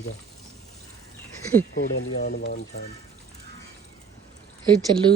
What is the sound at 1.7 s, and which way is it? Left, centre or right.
Speech, left.